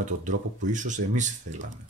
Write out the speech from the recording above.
Με τον τρόπο που ίσως εμείς θέλαμε.